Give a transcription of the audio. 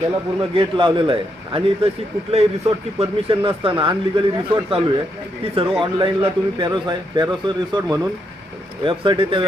त्याला पूर्ण गेट लावलेलं आहे आणि तशी कुठल्याही रिसॉर्टची परमिशन नसताना अनलिगली रिसॉर्ट चालू आहे. ती सर्व ऑनलाईनला तुम्ही पॅरोस आहे, पॅरोस रिसॉर्ट म्हणून वेबसाईट आहे, त्या.